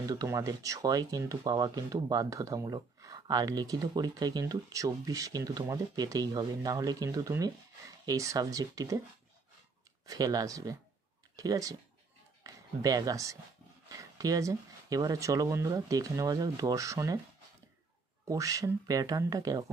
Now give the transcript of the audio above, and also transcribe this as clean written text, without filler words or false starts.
কিন্তু তোমাদের 6 কিন্তু পাওয়া কিন্তু বাধ্যতামূলক। আর লিখিত পরীক্ষায় কিন্তু 24 কিন্তু তোমাদের পেতেই হবে, না হলে কিন্তু তুমি এই সাবজেক্টটিতে ফেল আসবে, ঠিক আছে, ব্যাগ আসে, ঠিক আছে। এবারে চলো বন্ধুরা, দেখে নেওয়া যাক দর্শনের কোশ্চেন প্যাটার্নটা কীরকম।